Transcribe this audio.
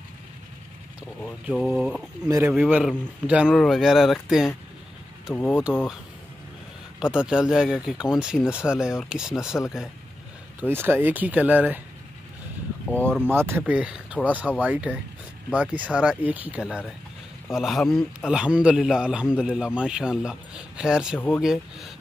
तो जो मेरे व्यूअर जानवर वगैरह रखते हैं तो वो तो पता चल जाएगा कि कौन सी नस्ल है और किस नस्ल का है। तो इसका एक ही कलर है और माथे पे थोड़ा सा वाइट है, बाकी सारा एक ही कलर है। तो अल्हम्दुलिल्लाह अल्हम्दुलिल्लाह माशाअल्लाह खैर से हो गए।